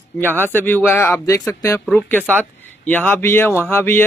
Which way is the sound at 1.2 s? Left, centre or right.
Left.